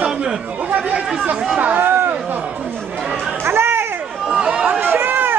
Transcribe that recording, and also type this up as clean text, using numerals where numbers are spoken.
On voit bien qu'il sort pas. Allez, on.